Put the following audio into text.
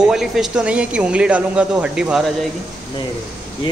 वो वाली फिश तो नहीं है कि उंगली डालूंगा तो हड्डी बाहर आ जाएगी? नहीं, ये।